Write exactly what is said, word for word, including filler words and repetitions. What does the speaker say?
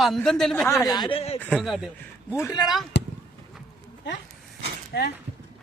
പന്തെന്തേലും ബൂട്ടിലടാ. ഏ ഏ.